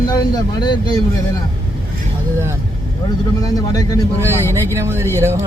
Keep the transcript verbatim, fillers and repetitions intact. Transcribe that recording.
இந்த வடையை கை முடியாதுண்ணா. அதுதான். எவ்வளோ தூரம் தான் இந்த வடை கண்ணி. இணைக்கிற மாதிரி.